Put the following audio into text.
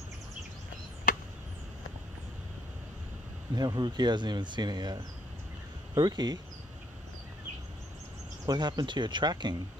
Yeah, Haruki hasn't even seen it yet. Haruki, what happened to your tracking?